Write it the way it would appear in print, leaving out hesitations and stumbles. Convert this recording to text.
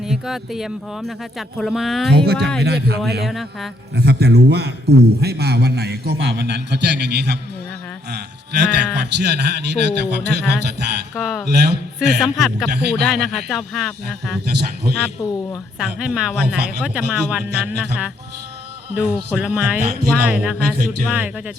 นี้ก็เตรียมพร้อมนะคะ จัดผลไม้ เขาก็จำไม่ได้ ไหว้เรียบร้อยแล้วนะคะ นะครับ แต่รู้ว่าปู่ให้มาวันไหนก็มาวันนั้นเขาแจ้งอย่างนี้ครับ นี่นะคะ แล้วแต่ความเชื่อนะฮะอันนี้แล้วแต่ความเชื่อความศรัทธา ก็ แล้ว สื่อสัมผัสกับปู่ได้นะคะ เจ้าภาพนะคะ ปู่จะสั่งเขาเอง ถ้าปู่สั่งให้มาวันไหนก็จะมาวันนั้นนะคะ ดูผลไม้ไหว้นะคะชุดไหว้ก็จะ